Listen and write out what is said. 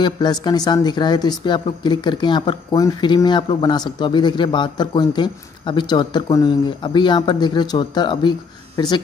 ये प्लस का निशान दिख रहा है, तो इस पर आप लोग क्लिक करके यहाँ पर कॉइन फ्री में आप लोग बना सकते हो। अभी देख रहे हैं 72 कॉइन थे, अभी 74 कॉइन होंगे। अभी यहाँ पर देख रहे हो 74, अभी फिर से।